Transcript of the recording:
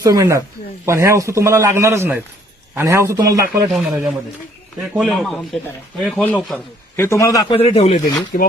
वस्तू मिळणार, पण ह्या वस्तू तुम्हाला लागणारच नाहीत आणि ह्या वस्तू तुम्हाला दाखवायला ठेवणार ह्याच्यामध्ये. हे खोल लवकर, हे खोल लवकर. हे तुम्हाला दाखवायसाठी ठेवले त्यांनी की बाबा.